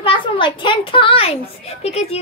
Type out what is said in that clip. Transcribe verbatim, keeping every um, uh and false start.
Bathroom like ten times because you.